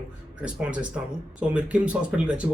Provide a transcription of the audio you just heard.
Response ఇస్తాము. So మీరు KIMS hospital.